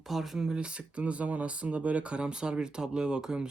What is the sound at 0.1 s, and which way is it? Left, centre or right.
Speech, centre.